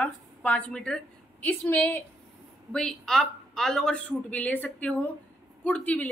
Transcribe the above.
5 metre. इसमें भाई आप all over suit भी ले सकते हो, कुर्ती भी।